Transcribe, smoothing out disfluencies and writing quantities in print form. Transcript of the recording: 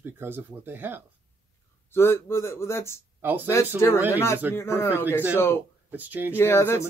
Because of what they have. So that's Alsace and different. Lorraine is a perfect example. So it's changed. Yeah, that's.